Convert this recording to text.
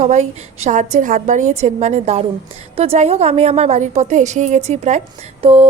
সবাই সাহায্যের হাত বাড়িয়েছেন, মানে দারুণ। তো যাই হোক, আমি আমার বাড়ির পথে এসেই গেছি প্রায়। তো।